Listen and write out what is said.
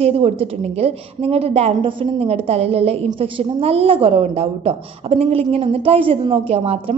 ചെയ്ത് കൊടുത്തിട്ടുണ്ടെങ്കിൽ നിങ്ങളുടെ ഡാൻഡ്രഫിനും നിങ്ങളുടെ തലയിലുള്ള ഇൻഫെക്ഷനും നല്ല കുറവുണ്ടാവും കേട്ടോ. അപ്പോൾ നിങ്ങളിങ്ങനെ ഒന്ന് ട്രൈ ചെയ്ത് നോക്കിയാൽ മാത്രം.